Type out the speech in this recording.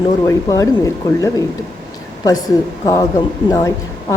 முன்னோர் வழிபாடு மேற்கொள்ள வேண்டும். பசு, காகம், நாய்.